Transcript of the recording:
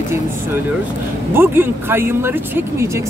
Söylüyoruz. Bugün kayyımları çekmeyecek.